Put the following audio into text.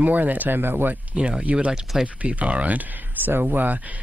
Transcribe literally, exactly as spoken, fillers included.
More in that time about what, you know, you would like to play for people. All right. So uh,